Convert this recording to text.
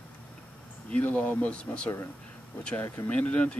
Ye the law of Moses my servant, which I have commanded unto